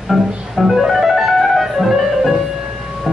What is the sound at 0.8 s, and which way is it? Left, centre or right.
Music, centre.